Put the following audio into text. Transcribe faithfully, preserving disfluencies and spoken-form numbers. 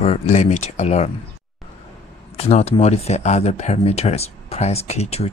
Limit alarm. Do not modify other parameters. Press key to.